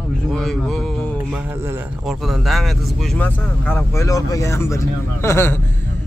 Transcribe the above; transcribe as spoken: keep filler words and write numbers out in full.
Voy, vo, mahallalar. Orqadan dang etkizib qo'yishmasin, qarab qo'yinglar orqaga ham bir.